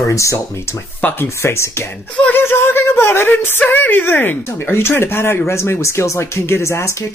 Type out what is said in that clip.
Or insult me to my fucking face again. What the fuck are you talking about? I didn't say anything! Tell me, are you trying to pad out your resume with skills like can get his ass kicked?